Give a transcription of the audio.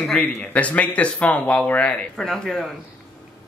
Ingredient. Let's make this fun while we're at it. Pronounce the other one.